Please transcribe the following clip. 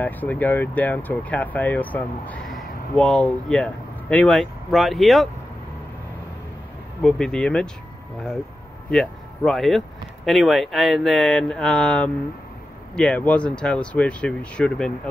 Actually go down to a cafe or something while, yeah. Anyway, right here will be the image, I hope. Yeah, right here. Anyway, and then, yeah, it wasn't Taylor Swift. She should have been.